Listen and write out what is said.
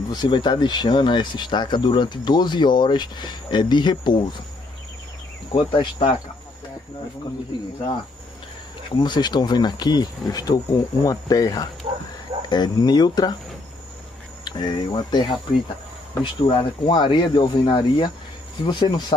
Você vai estar deixando essa estaca durante 12 horas de repouso. Enquanto a estaca vai ficando utilizar, como vocês estão vendo aqui, eu estou com uma terra neutra, uma terra preta misturada com areia de alvenaria. Se você não sabe